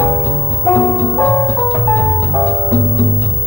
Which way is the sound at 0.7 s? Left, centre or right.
Left.